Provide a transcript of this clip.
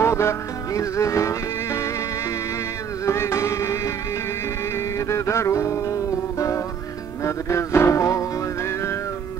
И звенит, звенит дорога над безмолвием.